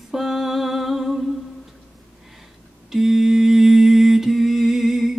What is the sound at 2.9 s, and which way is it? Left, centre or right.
Mantra, centre.